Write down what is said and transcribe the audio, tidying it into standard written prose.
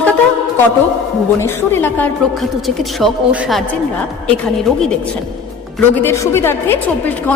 কলকাতা, কটক, ভুবনেশ্বর এলাকার প্রখ্যাত চিকিৎসক ও সার্জেনরা এখানে রোগী দেখছেন। রোগীদের সুবিধার্থে 24 ঘন্টা।